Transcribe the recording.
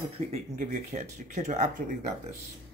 Treat that you can give your kids. Your kids will absolutely love this.